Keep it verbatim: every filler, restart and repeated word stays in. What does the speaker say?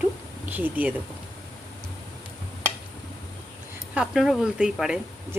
একটু ঘি দিয়ে দেবো। আপনারা বলতেই পারেন যে।